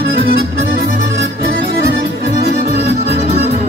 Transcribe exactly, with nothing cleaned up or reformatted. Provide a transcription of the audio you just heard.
(no speech)